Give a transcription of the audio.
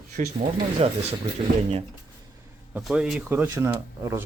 Щось можна взяти сопротивлення. А то я їх, коротше, на.